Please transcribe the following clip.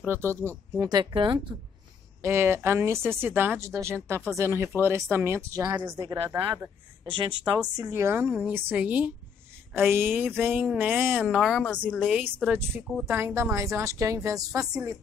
Para todo quanto é canto. A necessidade da gente estar fazendo reflorestamento de áreas degradadas, a gente está auxiliando nisso aí. Aí vem, né, normas e leis para dificultar ainda mais. Eu acho que ao invés de facilitar,